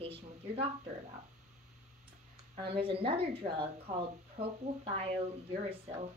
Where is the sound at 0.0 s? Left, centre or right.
Right.